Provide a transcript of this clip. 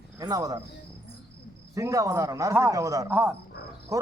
என்ன அவதாரம்? சிங்க அவதாரம், நரசிங்க அவதாரம்.